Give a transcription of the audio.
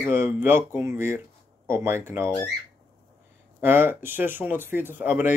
Welkom weer op mijn kanaal. 640 abonnees.